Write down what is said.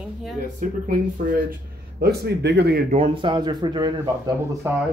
Yeah, super clean fridge. Looks to be bigger than your dorm size refrigerator, about double the size.